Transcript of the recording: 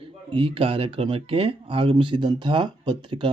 ಈ ಕಾರ್ಯಕ್ರಮಕ್ಕೆ ಆಗಮಿಸಿದಂತಹ ಪತ್ರಿಕಾ.